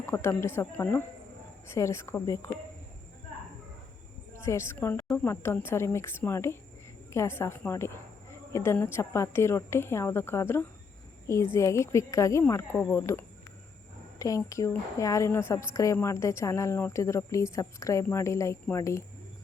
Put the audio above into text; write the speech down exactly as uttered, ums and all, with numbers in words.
ಕೊತ್ತಂಬರಿ ಸೊಪ್ಪನ್ನು ಸೇರಿಸ್ಕೋಬೇಕು. ಸೇರಿಸ್ಕೊಂಡು ಮತ್ತೊಂದು ಸಾರಿ ಮಿಕ್ಸ್ ಮಾಡಿ ಗ್ಯಾಸ್ ಆಫ್ ಮಾಡಿ. ಇದನ್ನು ಚಪಾತಿ, ರೊಟ್ಟಿ ಯಾವುದಕ್ಕಾದರೂ ಈಸಿಯಾಗಿ ಕ್ವಿಕ್ಕಾಗಿ ಮಾಡ್ಕೋಬೋದು. Thank you. ಯಾರಿನ್ನೂ subscribe ಮಾಡದೆ ಚಾನಲ್ ನೋಡ್ತಿದ್ರೋ, ಪ್ಲೀಸ್ ಸಬ್ಸ್ಕ್ರೈಬ್ ಮಾಡಿ, ಲೈಕ್ ಮಾಡಿ.